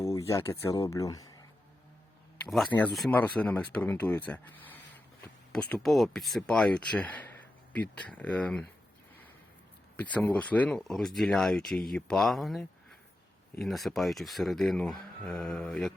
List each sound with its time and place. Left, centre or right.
0.0 s speech: centre
2.5 s speech: centre
10.0 s speech: centre